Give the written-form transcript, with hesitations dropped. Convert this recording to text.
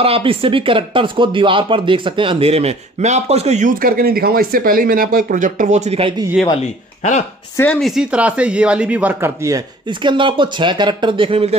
और आप इससे भी कैरेक्टर्स को दीवार पर देख सकते हैं अंधेरे में। मैं आपको इसको यूज करके नहीं दिखाऊंगा, इससे पहले ही मैंने आपको एक प्रोजेक्टर वॉच दिखाई थी, ये वाली है ना, सेम इसी तरह से ये वाली भी वर्क करती है। इसके अंदर आपको 6 कैरेक्टर देखने मिलते हैं।